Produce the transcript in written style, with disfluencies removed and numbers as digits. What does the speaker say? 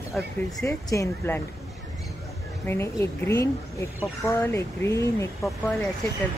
और फिर से चेन प्लांट। मैंने एक ग्रीन, एक पर्पल, एक ग्रीन, एक पर्पल ऐसे करके।